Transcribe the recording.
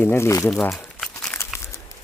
นักหลีจนว่า